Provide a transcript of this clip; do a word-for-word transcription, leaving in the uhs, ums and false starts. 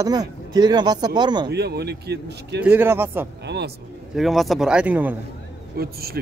Telegram, WhatsApp bormi? Bu ham o'n ikki yetmish ikki. Telegram, WhatsApp. Hammasi bor. Telegram, WhatsApp bor. Ayting nomerni. O'ttiz uchlik.